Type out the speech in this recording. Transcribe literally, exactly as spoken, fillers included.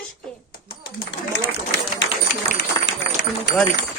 Варік.